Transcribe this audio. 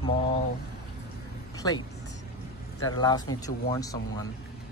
Small plate that allows me to warn someone.